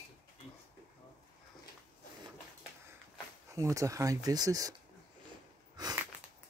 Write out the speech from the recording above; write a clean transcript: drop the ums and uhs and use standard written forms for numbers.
Loads of high vises.